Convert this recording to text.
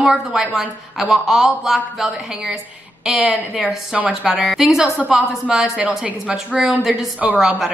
More of the white ones. I want all black velvet hangers, and they are so much better. Things don't slip off as much, they don't take as much room, they're just overall better.